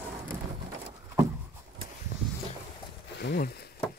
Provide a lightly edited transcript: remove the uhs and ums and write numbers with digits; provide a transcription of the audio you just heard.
Come on.